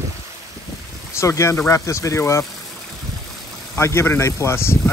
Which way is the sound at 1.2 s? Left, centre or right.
Left.